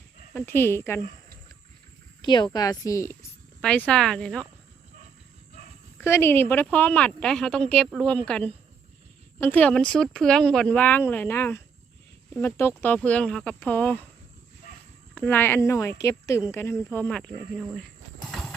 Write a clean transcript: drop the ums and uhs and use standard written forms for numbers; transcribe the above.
มันถี่กัน เกี่ยวกับสีไปซ่าเลยเนาะ คืออันนี้นี่บ่ได้พอมัดได้ เราต้องเก็บรวมกัน ลางเทื่อมันสุดเฟืองบ่อนวางเลยนะ มันตกต่อเฟือง เฮาก็พอ อันหลายอันหน่อยเก็บตื่มกันให้มันพอมัดเลยพี่น้องเอ้ย